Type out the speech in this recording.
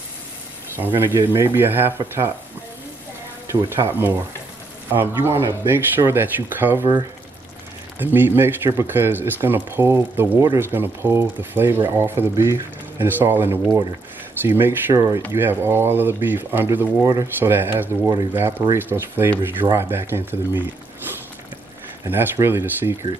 So I'm going to get maybe a half a top to a top more. You want to make sure that you cover the meat mixture because it's going to pull, the water is going to pull the flavor off of the beef, and it's all in the water. So you make sure you have all of the beef under the water so that as the water evaporates, those flavors dry back into the meat. And that's really the secret.